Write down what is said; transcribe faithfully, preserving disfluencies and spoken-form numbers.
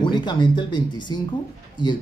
Únicamente el veinticinco y el